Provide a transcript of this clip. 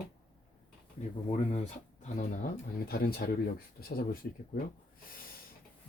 그리고 모르는 단어나 아니면 다른 자료를 여기서 또 찾아볼 수 있겠고요.